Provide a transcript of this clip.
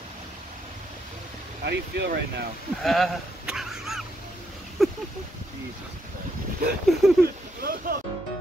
How do you feel right now? Jesus Christ.